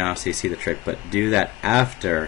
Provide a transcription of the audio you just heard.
So you see the trick, but do that after.